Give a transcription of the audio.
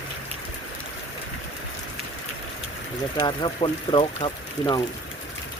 บรรยากาศครับ ฝนตกครับพี่น้อง